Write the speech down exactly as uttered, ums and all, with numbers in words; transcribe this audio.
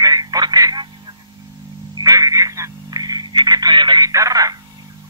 ¿Por qué? Nueve y diez. ¿Y qué estudia, la guitarra?